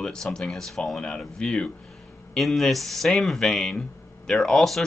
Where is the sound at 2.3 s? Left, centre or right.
Centre.